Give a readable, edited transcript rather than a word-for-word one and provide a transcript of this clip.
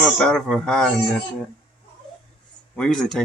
Up out of her hide and got that. We usually take.